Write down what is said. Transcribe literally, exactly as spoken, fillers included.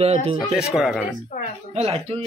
Test কৰাৰ কাৰণে। লাইটটো।